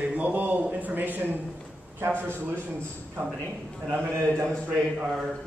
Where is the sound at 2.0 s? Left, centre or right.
Right.